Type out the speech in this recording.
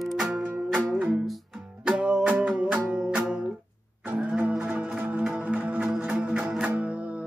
یا.